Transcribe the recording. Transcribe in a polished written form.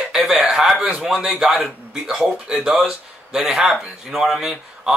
If it happens one day, God hope it does, then it happens. You know what I mean?